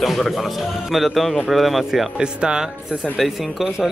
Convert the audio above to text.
Tengo que reconocer. Me lo tengo que comprar demasiado. Está 65 soles.